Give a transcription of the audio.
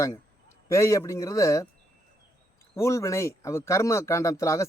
பேய் அப்படிங்கிறது ஊழ்வினை, அவ கர்ம காண்டத்திலாக.